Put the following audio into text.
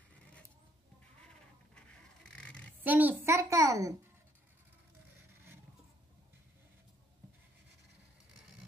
Semicircle.